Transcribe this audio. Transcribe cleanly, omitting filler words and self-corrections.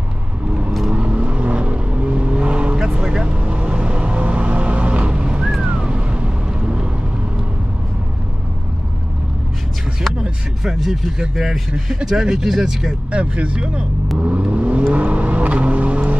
كتسلق. Impressionnant هادشي. Magnifique الدراري، تامي كي جاتك؟ Impressionnant.